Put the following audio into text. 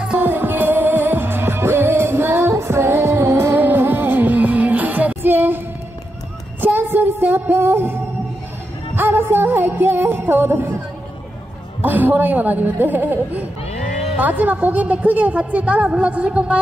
사랑해 with my friend. 이제 잔소리 stop it. 알아서 할게. 더 아, 호랑이만 아니면 돼. 마지막 곡인데 크게 같이 따라 불러주실 건가요?